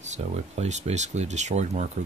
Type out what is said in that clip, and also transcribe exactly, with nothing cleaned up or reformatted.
So we place basically a destroyed marker.